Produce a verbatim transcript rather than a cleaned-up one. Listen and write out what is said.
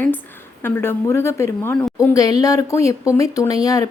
Friends, நம்மளோட முருகப்பெருமான் உங்கள் எல்லாருக்கும் எப்போவுமே துணையாக இருப்பார்.